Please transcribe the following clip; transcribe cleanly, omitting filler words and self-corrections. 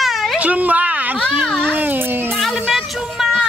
चुम्मा। गाल में चुम्मा।